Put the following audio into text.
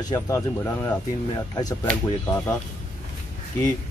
श्री अवतार सिंह भडाना ने हथीन में 28 अप्रैल को ये कहा था कि।